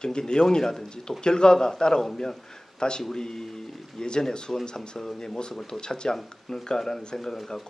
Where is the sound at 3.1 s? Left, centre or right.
Left.